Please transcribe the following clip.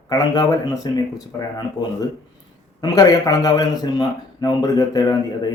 കളങ്കാവൽ എന്ന സിനിമയെക്കുറിച്ച് പറയാനാണ് പോകുന്നത്. നമുക്കറിയാം, കളങ്കാവൽ എന്ന സിനിമ നവംബർ 27-ാം തീയതി, അതായത്